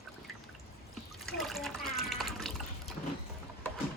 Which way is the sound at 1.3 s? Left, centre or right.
Centre.